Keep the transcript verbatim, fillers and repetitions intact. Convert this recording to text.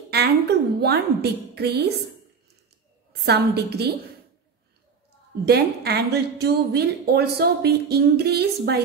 Angle one decrease some degree, then angle two will also be increased by.